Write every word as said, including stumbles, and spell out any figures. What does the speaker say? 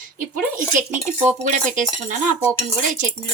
ఇప్పుడు ఈ చట్నీకి పోపు కూడా పెట్టేసుకున్నాను. ఆ పోపును కూడా ఈ చట్నీలో.